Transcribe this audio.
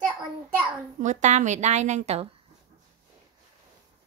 That one, that one. មើលតាមមេដៃហ្នឹងទៅ។